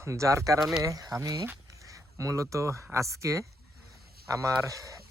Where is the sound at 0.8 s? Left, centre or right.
Right.